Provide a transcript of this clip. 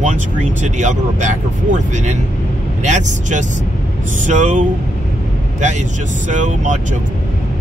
One screen to the other or back or forth. And that is just so much of